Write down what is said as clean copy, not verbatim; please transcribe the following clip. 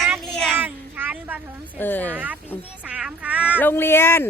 นักเรียนชั้นประถมศึกษาปีที่3ครับ โรงเรียน